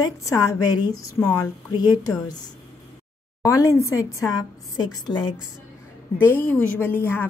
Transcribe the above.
Insects are very small creatures. All insects have 6 legs. They usually have